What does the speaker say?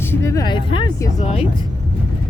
Kişilere ait, herkese ait.